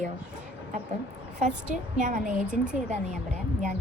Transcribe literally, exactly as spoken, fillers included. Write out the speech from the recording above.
അപ്പം ഫസ്റ്റ് ഞാൻ വന്ന ഏജൻസി ഏതാണെന്ന് ഞാൻ പറയാം. ഞാൻ.